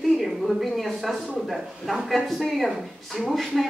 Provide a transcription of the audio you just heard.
В глубине сосуда, там КЦН, сивушная.